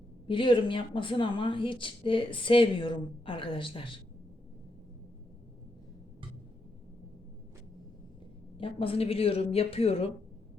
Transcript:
Biliyorum yapmasını ama hiç de sevmiyorum arkadaşlar. Yapmasını biliyorum, yapıyorum.